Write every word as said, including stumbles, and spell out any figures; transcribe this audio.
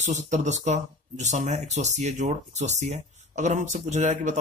सौ सत्तर दस का जो सम है एक सौ अस्सी है, जोड़ एक सौ अस्सी है। अगर हमसे पूछा जाए कि बताओ।